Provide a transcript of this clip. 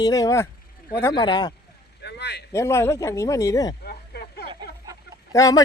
นี่เลยวะว่าธรรมดา แล่นร้อยแล้วจากนี้มานี่เด้อ แต่ว่ามา